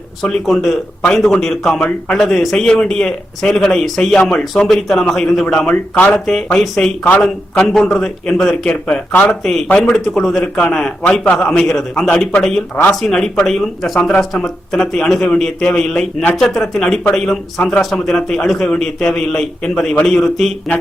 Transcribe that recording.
சொல்லிக்கொண்டு பயந்து கொண்டிருக்காமல் அல்லது செய்ய வேண்டிய செயல்களை செய்யாமல் சோம்பேறித்தனமாக இருந்து விடாமல் காலத்தை பயிர் செய், காலம் கண் போன்றது என்பதற்கேற்ப காலத்தை பயன்படுத்திக் கொள்வதற்கான வாய்ப்பாக அமைகிறது. அந்த அடிப்படையில் ராசியின் அடிப்படையிலும் இந்த சந்திராஷ்டம தினத்தை அணுக வேண்டிய தேவையில்லை, நட்சத்திரத்தின் அடிப்படையிலும் சந்திராஷ்டம தினத்தை அணுக வேண்டிய தேவையில்லை என்பதை வலியுறுத்தி.